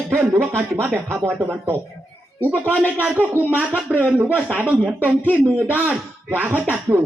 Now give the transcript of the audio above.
หรือว่าการขี่ม้าแบบคาวบอยตะวันตก อุปกรณ์ในการควบคุมม้าครับเรนหรือว่าสายบังเหียนตรงที่มือด้านขวาเขาจับอยู่